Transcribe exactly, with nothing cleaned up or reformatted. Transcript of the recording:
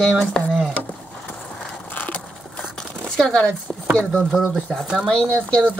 ゃいましたね。地下からスケルトン取ろうとして頭いいね、スケルトン。